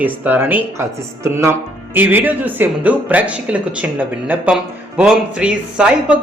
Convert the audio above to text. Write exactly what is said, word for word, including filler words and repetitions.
చేస్తారని ఆశిస్తున్నాం. ఈ వీడియో చూసే ముందు ప్రేక్షకులకు చిన్న విన్నపం. ఓం శ్రీ సాయి.